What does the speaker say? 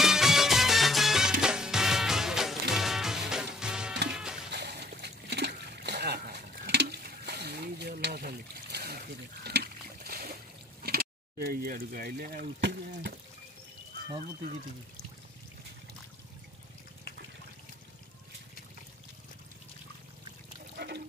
ଇଆଡ଼କୁ ଆଇଲେ ଆଉ ଉଠିବେ। ସବୁ ଟିକେ ଟିକେ।